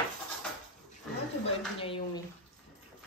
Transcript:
Coba cobain punya Yumi.